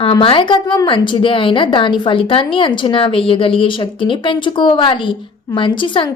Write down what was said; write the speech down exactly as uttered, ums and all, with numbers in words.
అమాయకత్వం మంచిదే అయినా దాని ఫలితాన్ని అంచనా వేయగలిగే శక్తిని పెంచుకోవాలి. మంచి.